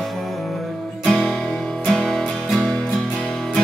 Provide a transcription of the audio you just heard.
Heart.